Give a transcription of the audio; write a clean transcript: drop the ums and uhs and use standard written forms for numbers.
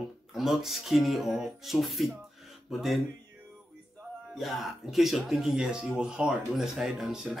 I'm not skinny or so fit, but then, yeah, in case you're thinking, yes, it was hard when I started dancing.